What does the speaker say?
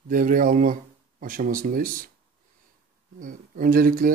Devreye alma aşamasındayız. Öncelikle